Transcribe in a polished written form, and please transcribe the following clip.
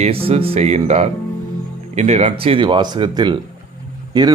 இயேசு செய்கின்றார். இன்றைய நற்செய்தி வாசகத்தில் இரு